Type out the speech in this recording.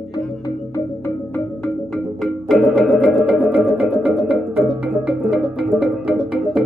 (no speech)